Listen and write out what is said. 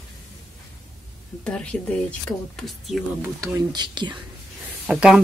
Эта орхидеечка вот пустила бутончики. А